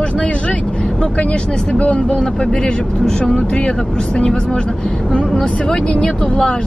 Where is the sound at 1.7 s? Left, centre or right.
Left.